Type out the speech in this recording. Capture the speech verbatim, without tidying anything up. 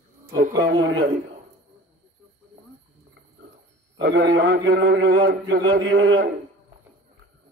तो काम हो जाएगा। अगर यहाँ के लोग जगह जगह दिया जाए।